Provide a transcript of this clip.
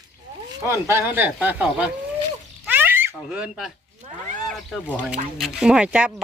ฮ้อนไปเฮาแดดไปเข้าไป เข้าเฮือนไป เจ้าบ่ให้ บ่ให้จับ